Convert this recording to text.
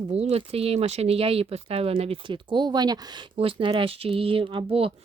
Було цієї машини, я її поставила на відслідковування. Ось нарешті її або.